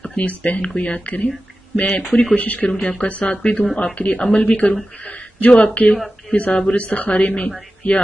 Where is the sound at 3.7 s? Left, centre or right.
Left.